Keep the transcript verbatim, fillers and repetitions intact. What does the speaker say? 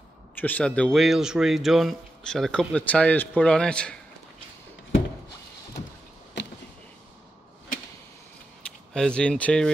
Just had the wheels redone, just had a couple of tyres put on it. There's the interior.